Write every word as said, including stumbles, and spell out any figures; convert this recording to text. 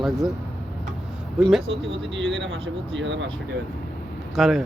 লাগছে ওই মে- সত্যি প্রতি ডিউটি করে মাসে বত্রিশ হাজার পাঁচশো টাকা। কারে?